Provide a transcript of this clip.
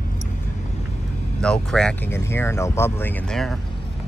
No cracking in here, no bubbling in there.